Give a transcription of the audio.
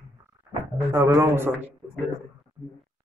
A ver, vamos a.